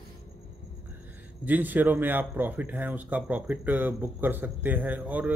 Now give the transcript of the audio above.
जिन शेयरों में आप प्रॉफिट हैं उसका प्रॉफिट बुक कर सकते हैं और।